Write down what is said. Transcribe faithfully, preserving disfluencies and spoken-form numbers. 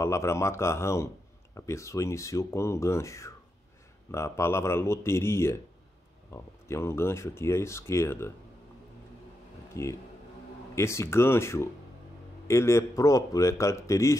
Palavra macarrão, a pessoa iniciou com um gancho. Na palavra loteria, ó, tem um gancho aqui à esquerda. Aqui. Esse gancho, ele é próprio, é característico.